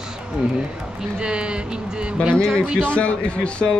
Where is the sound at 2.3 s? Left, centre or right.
Centre.